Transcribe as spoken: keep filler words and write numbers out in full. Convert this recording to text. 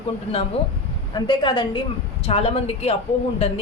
అనుకుంటున్నాము. అంతేకాదండి, చాలామందికి అపోహ ఉంటుంది.